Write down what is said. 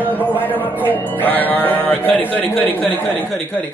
All right. Cut it, cut it, cut it, cut it, cut it, cut it, cut it.